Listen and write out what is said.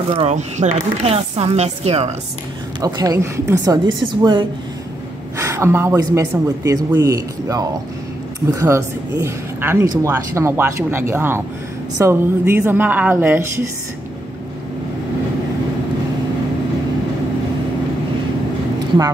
Girl, but I do have some mascaras. Okay, so this is what I'm always messing with this wig, y'all, because I need to wash it. I'm gonna wash it when I get home. So these are my eyelashes. My